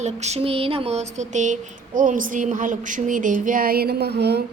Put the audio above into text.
लक्ष्मी नमस्तुते. ओम श्री महालक्ष्मी देव्याय नमः.